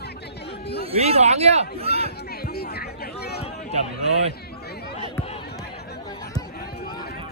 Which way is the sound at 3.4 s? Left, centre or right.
Left.